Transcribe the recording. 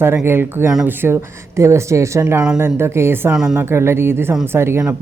കേൾക്കുകയാണ്. വിശ്വദേവ് സ്റ്റേഷനിലാണെന്ന് എന്തോ കേസാണെന്നൊക്കെയുള്ള രീതി സംസാരിക്കുകയാണ്.